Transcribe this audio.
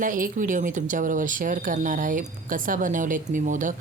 एक व्हिडिओ मी तुमच्याबरोबर शेअर करणार आहे, कसा बनवलेत मी मोदक.